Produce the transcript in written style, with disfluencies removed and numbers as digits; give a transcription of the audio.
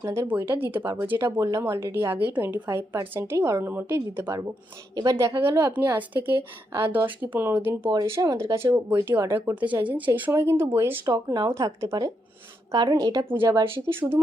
আপনাদের বইটা দিতে পারবো, যেটা বললাম অলরেডি আগেই 25%-এই অরণ্যমৈত্রী দিতে পারবো। এবার দেখা গেল আপনি আজ থেকে 10 কি 15 দিন পর এসে আমাদের কাছে বইটি অর্ডার করতে চাইছেন, সেই সময় কিন্তু বইয়ের স্টক নাও থাকতে পারে, কারণ এটা পূজাবার্ষিকী শুধু।